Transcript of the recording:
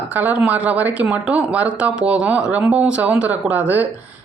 Colour மாறுற வரைக்கும் மட்டும் வறுத்தா போதும், ரொம்பவும் செவந்துடக்கூடாது.